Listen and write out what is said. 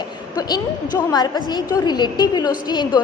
तो इन जो हमारे पास ये जो रिलेटिव वेलोसिटी है इन दोनों।